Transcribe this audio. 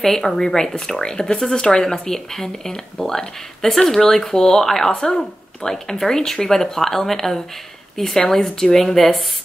Fate or rewrite the story. But this is a story that must be penned in blood. This is really cool. I also, like, I'm very intrigued by the plot element of these families doing this.